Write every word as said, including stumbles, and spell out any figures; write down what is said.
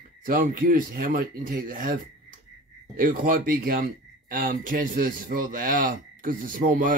So I'm curious how much intake they have. They're quite big um, um, transfers for what they are, because it's a small motor.